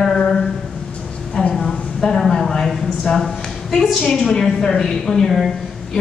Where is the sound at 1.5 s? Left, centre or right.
Centre.